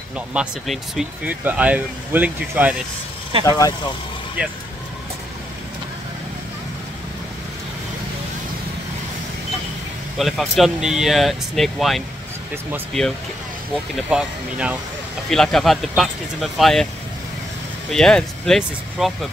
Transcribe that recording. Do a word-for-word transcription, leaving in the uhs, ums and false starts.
I'm not massively into sweet food, but I'm willing to try this. Is that right, Tom? Yes. Well, if I've done the uh, snake wine, this must be a walk in the park for me now. I feel like I've had the baptism of fire. But yeah, this place is proper.